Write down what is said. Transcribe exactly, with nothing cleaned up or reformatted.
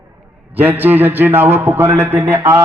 ज्यांची ज्यांची नावं पुकारले त्यांनी.